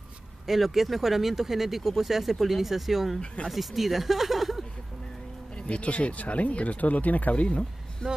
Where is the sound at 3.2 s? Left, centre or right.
Left.